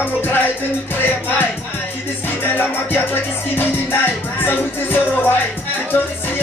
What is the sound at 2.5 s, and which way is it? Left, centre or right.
Music, left.